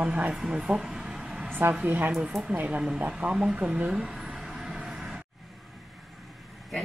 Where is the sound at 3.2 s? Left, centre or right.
Centre.